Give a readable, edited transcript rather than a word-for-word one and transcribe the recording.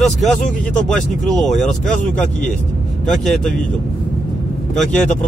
Рассказываю какие-то басни Крылова, я рассказываю, как есть, как я это видел, как я это.